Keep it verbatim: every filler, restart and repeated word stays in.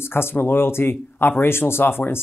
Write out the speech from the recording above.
customer loyalty, operational software, and